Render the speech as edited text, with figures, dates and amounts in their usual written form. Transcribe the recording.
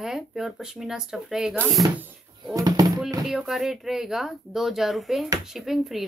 है, pure pashmina stuff रहेगा और फुल वीडियो का रेट रहेगा 2000 रुपये, शिपिंग फ्री।